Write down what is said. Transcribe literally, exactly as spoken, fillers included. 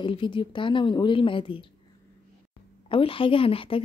الفيديو بتاعنا ونقول المقادير. أول حاجة هنحتاجها.